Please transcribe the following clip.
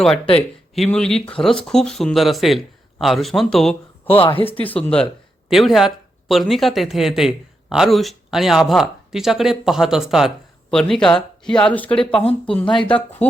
वाटतंय ही मुलगी खरंच खूप सुंदर असेल. आरुष म्हणतो, हो आहेच ती सुंदर. तेवढ्यात पर्णिका तेथे येते. आरुष आणि आभा तिच्याकडे पाहत असतात. पर्णिका ही आरुषकडे पाहून पुन्हा एकदा खूप.